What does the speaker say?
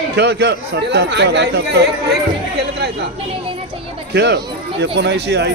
खेळ खेळ. 77, 78. खेळ. 79.